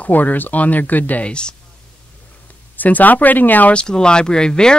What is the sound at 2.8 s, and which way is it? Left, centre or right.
Speech, left.